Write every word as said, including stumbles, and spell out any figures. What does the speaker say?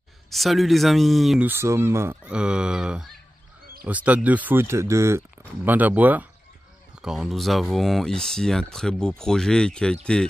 Salut les amis, nous sommes euh, au stade de foot de Bandabois. Quand nous avons ici un très beau projet qui a été